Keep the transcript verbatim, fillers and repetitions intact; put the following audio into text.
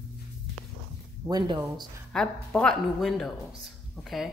Windows. I bought new windows, okay?